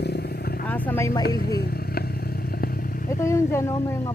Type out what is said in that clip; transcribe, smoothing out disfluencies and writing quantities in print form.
Sa may Mailhi. Ito yung dyan, oh, may mga